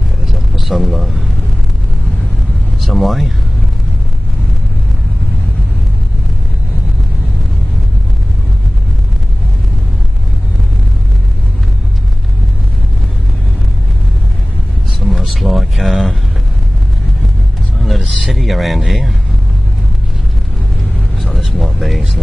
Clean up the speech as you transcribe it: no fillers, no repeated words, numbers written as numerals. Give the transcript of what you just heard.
Goes up for some way. It's almost like some little city around here. So this might be